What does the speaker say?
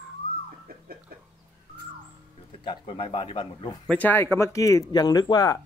เดี๋ยวจะจัดกล้วยไม้บานที่บ้านหมดลูก ไม่ใช่ก็เมื่อกี้ยังนึกว่า